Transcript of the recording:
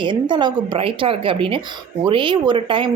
எந்த அளவுக்கு பிரைட்டாக இருக்குது அப்படின்னு ஒரே ஒரு டைம்.